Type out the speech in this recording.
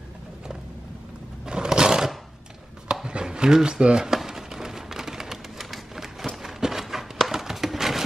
Okay, here's the